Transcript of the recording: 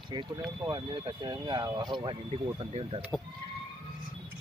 చేయకుండా వాడి మీద ఖచ్చితంగా వాడి ఇంటికి పోతుంటే ఉంటారు.